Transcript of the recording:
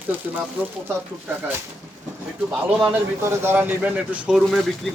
হচ্ছে মাত্র 75 টাকায়। একটু ভালো মানের ভিতরে যারা নেবেন, একটু শোরুমে বিক্রি।